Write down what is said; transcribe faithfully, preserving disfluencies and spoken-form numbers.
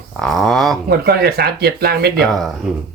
อ๋อ หมดก่อนจะสามเจ็ดล่างเม็ดเดียว อ่า อืม